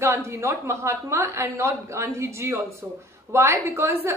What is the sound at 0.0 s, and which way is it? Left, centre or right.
A woman's voice, right.